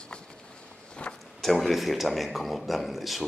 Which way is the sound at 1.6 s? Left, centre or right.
Centre.